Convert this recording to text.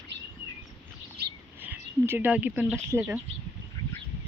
आमचे डॉगी पण बसले तर.